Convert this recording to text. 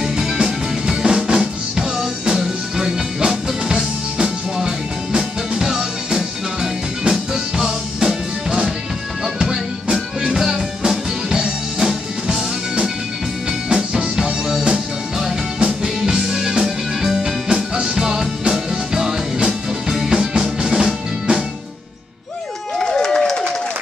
Smugglers drink of the Frenchman's wine. The darkest night is the smuggler's light. Away we left from the excise land. It's a smuggler's life for me. A smuggler's life for me.